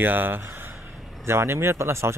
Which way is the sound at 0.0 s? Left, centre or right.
Right.